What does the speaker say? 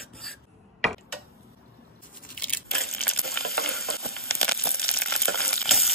(no speech)